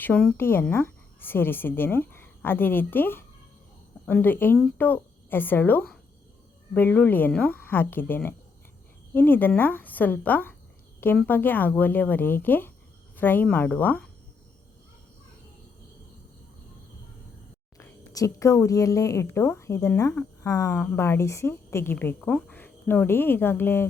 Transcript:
ಶುಂಠಿಯನ್ನು ಸೇರಿಸಿದ್ದೇನೆ. ಅದೇ ರೀತಿ ಒಂದು 8 ಎಸಳು ಬೆಳ್ಳುಳ್ಳಿಯನ್ನು ಹಾಕಿದ್ದೇನೆ. ಇನ್ನು ಇದನ್ನು ಸ್ವಲ್ಪ ಕೆಂಪಗೆ ಆಗುವಲ್ಲಿಯವರೆಗೆ ಫ್ರೈ ಮಾಡುವ. ಚಿಕ್ಕ ಉರಿಯಲ್ಲೇ ಇಟ್ಟು ಇದನ್ನು ಬಾಡಿಸಿ ತೆಗಿಬೇಕು. ನೋಡಿ, ಈಗಾಗಲೇ.